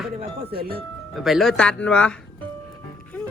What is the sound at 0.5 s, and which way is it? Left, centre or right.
Speech, right.